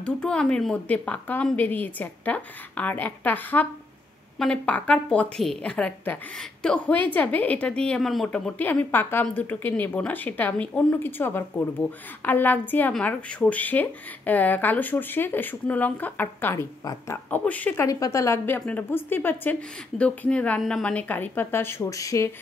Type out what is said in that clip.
দুটো আমের মধ্যে পাকা আম বেরিয়েছে একটা, আর একটা হাফ মানে পাকার পথে আর একটা, তো হয়ে যাবে এটা দিয়ে আমার মোটামুটি। আমি পাকা আম দুটোকে নেব না, সেটা আমি অন্য কিছু আবার করব। আর লাগছে আমার সর্ষে, কালো সর্ষে, শুকনো লঙ্কা আর কারি পাতা। অবশ্যই কারি পাতা লাগবে, আপনারা বুঝতেই পারছেন দক্ষিণের রান্না মানে কারি পাতা, সর্ষে।